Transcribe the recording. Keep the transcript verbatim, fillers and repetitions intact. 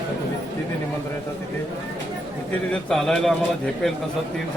तिथे निमंत्रण येतं तिथे तिथे तिथे चालायला आम्हाला झेपेल तसं तीन.